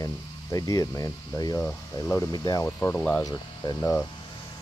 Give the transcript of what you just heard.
And they did, man. They loaded me down with fertilizer, and